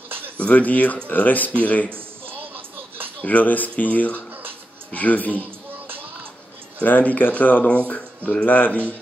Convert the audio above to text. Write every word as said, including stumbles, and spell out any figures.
Veut dire respirer. Je respire, je vis. L'indicateur donc de la vie.